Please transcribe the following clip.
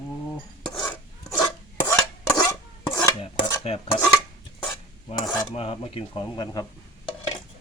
แซ่บครับแซ่บครับ มาครับมาครับมากินของกันครับ